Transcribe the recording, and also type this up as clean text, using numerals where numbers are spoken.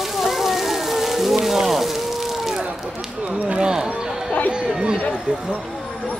すごいな。すごいな。でかっ。